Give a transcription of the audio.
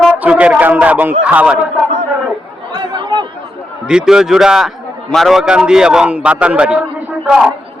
চুকের কান্দা এবং খাবাড়ি। দ্বিতীয় জোড়া মারোয়াকান্দি এবং বাতানবাড়ি।